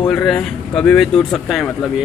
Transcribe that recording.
बोल रहे हैं कभी भी टूट सकता है, मतलब ये।